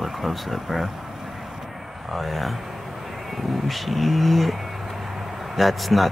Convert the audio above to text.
A close up, bro. Oh yeah. Ooh, shit. That's not.